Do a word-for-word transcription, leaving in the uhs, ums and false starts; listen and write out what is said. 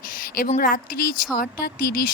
এবং রাত্রি ছটা তিরিশ।